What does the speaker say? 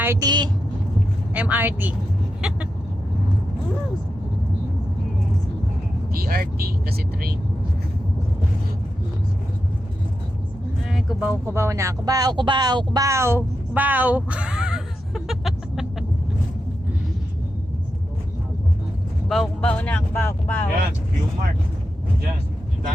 RT? MRT. DRT kasi train. Ay, Cubao, Cubao na. Cubao, Cubao, Cubao, Cubao. Cubao, Cubao na, Cubao, Cubao. Yan, Q-Mart. Yan. Yung